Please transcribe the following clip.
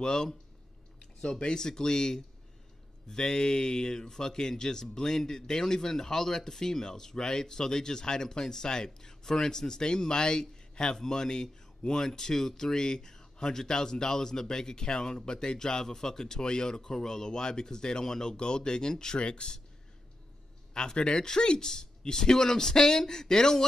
Well. So basically, they fucking just blend. They don't even holler at the females, right? So they just hide in plain sight. For instance, they might have money, $100,000, $200,000, $300,000 in the bank account, but they drive a fucking Toyota Corolla. Why? Because they don't want no gold digging tricks after their treats. You see what I'm saying? They don't want.